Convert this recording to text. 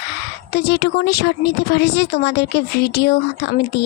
তো যেটুকুনি শর্ট নিতে পারেছি তোমাদেরকে ভিডিও আমি দিয়ে।